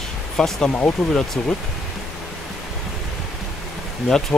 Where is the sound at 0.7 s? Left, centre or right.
Left.